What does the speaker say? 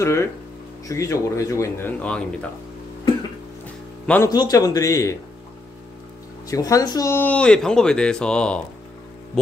를 주기적으로 해주고 있는 어항입니다. 많은 구독자분들이 지금 환수의 방법에 대해서.